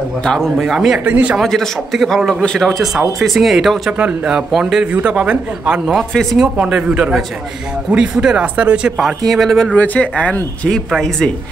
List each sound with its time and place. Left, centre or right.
0.2 s a man's voice: centre
1.0 s speech: right
1.4 s a man's voice: centre
4.9 s speech: centre
5.9 s a man's voice: centre
6.5 s speech: centre
9.8 s speech: centre